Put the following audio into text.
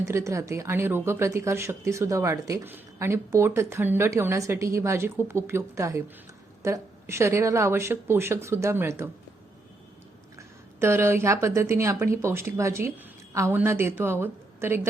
नियंत्रित राहते आणि रोगप्रतिकार शक्तीसुद्धा वाढते आणि पोट थंड ठेवण्यासाठी ही भाजी खूप उपयुक्त आहे. तर शरीराला आवश्यक पोषकसुद्धा मिळतं. तर ह्या पद्धतीने आपण ही पौष्टिक भाजी आहोंना देतो आहोत. तर एकदा.